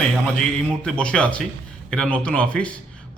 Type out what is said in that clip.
আমরা যে এই মুহূর্তে বসে আছি এটা নতুন অফিস।